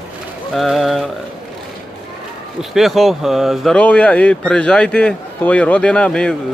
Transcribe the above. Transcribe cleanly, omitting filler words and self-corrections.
Успехов, здоровья и приезжайте в свою родину. Мы.